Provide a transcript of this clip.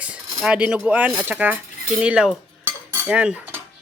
Dinuguan at saka kinilaw. Yan.